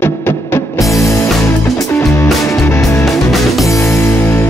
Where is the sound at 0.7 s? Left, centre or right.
Left.